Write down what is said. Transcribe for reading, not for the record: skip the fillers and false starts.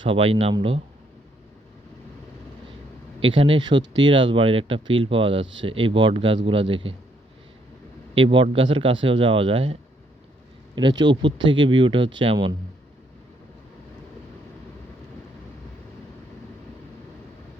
সবাই নামলো। এখানে সত্যি রাজবাড়ির একটা ফিল পাওয়া যাচ্ছে এই বট গাছগুলা দেখে। এই বট গাছের কাছেও যাওয়া যায়। এটা হচ্ছে উপর থেকে ভিউটা হচ্ছে এমন।